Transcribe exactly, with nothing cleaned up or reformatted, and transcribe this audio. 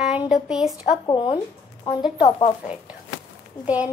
And paste a cone on the top of it. Then.